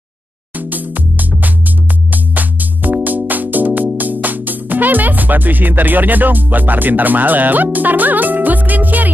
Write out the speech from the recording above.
Hey Mes, bantu isi interiornya dong buat party ntar malam. What? Ntar malam? Gue screen share.